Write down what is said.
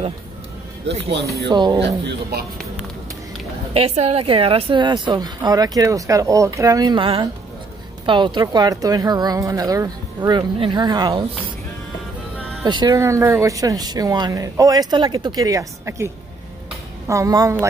This one you have to use a box. Esa era la que agarraste, so ahora quiere buscar otra mi mamá para otro cuarto in her room, another room in her house. But she don't remember which one she wanted. Oh, esta es la que tú querías, aquí. Oh, Mom.